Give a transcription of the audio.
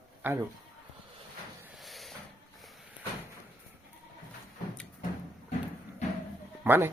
Anu. Maneh.